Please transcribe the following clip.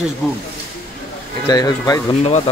গুণ। যাই হোক ভাই, ধন্যবাদ।